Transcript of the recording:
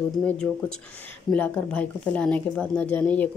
दूध में जो कुछ मिलाकर भाई को पिलाने के बाद न जाने ये।